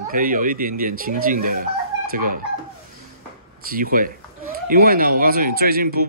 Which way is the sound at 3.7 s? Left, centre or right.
Right.